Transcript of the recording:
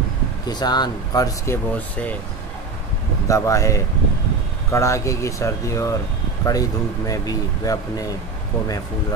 किसान कर्ज के बोझ से दबा है। कड़ाके की सर्दी और कड़ी धूप में भी वे अपने को महफूज।